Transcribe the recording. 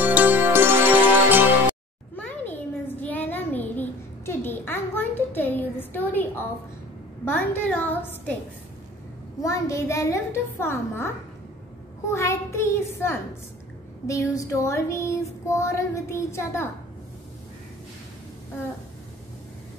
My name is Diana Mary. Today I am going to tell you the story of Bundle of Sticks. One day there lived a farmer who had three sons. They used to always quarrel with each other.